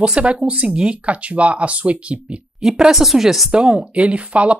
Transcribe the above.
Você vai conseguir cativar a sua equipe. E para essa sugestão, ele fala